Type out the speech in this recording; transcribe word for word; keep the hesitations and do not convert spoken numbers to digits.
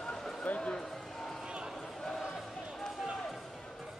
Thank you.